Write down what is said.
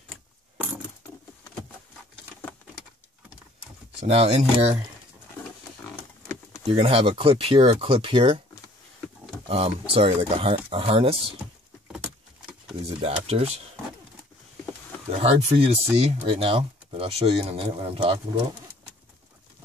So now in here, you're going to have a clip here, a clip here. Sorry, like a harness for these adapters. They're hard for you to see right now, but I'll show you in a minute what I'm talking about.